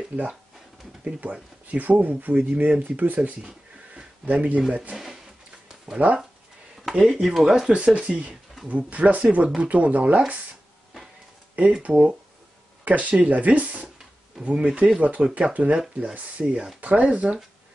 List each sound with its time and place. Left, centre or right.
0.1 s speech: right
3.4 s a sound: right
4.9 s a sound: centre
6.0 s speech: right
7.2 s speech: centre
7.7 s speech: right
11.8 s speech: right